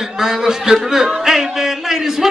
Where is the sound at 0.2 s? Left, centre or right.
Centre.